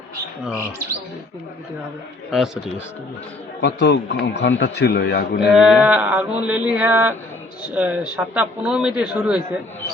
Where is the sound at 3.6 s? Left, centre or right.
Left.